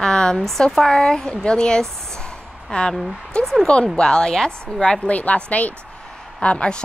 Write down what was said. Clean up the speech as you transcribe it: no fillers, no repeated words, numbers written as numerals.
So far in Vilnius, things have been going well, I guess. We arrived late last night. Our